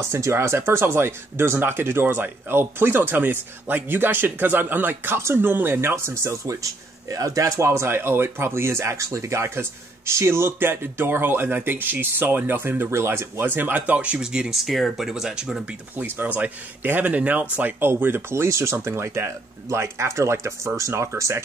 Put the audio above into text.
Into our house. At first I was like, there's a knock at the door. I was like, oh, please don't tell me it's like you guys should, because I'm like, cops would normally announce themselves, which that's why I was like, oh, it probably is actually the guy, because she looked at the door hole and I think she saw enough of him to realize it was him. I thought she was getting scared, but it was actually going to be the police. But I was like, they haven't announced like, oh, we're the police or something like that, like after like the first knock or second.